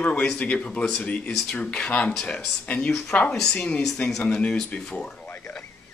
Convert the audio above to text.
Favorite ways to get publicity is through contests, and you've probably seen these things on the news before. Like it.